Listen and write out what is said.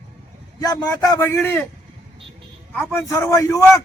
या माता भगिनी, आपण सर्व युवक.